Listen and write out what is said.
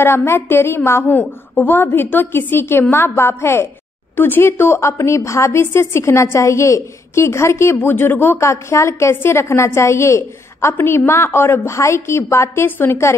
तरह मैं तेरी माँ हूँ, वह भी तो किसी के माँ बाप है। तुझे तो अपनी भाभी से सीखना चाहिए कि घर के बुजुर्गों का ख्याल कैसे रखना चाहिए। अपनी माँ और भाई की बातें सुनकर।